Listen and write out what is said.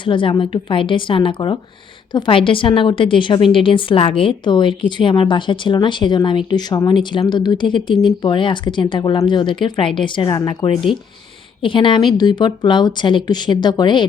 ছিল যে আমি একটু ফ্রাইড রাইস রান্না করো। তো ফ্রাইড রাইস রান্না করতে যেসব ইনগ্রেডিয়েন্টস লাগে তো এর কিছুই আমার বাসায় ছিল না, সেজন্য আমি একটু সময় নিচ্ছিলাম। তো 2 থেকে 3 দিন পরে আজকে চিন্তা করলাম যে ওদেরকে ফ্রাইড রাইসটা রান্না করে দিই। এখানে আমি 2 পট পোলাও চাল একটু সেদ্ধ করে।